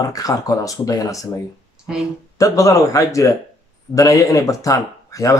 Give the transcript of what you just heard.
Mararka qaarkood aan isku daya inaan sameeyo. Dad badanoo waxaa jira daneeyo inay bartaan waxyaabaha.